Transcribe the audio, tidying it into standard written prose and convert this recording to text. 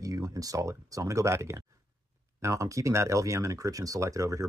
You install it. So I'm going to go back again. Now I'm keeping that LVM and encryption selected over here.